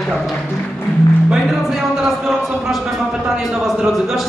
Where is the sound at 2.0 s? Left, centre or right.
Centre.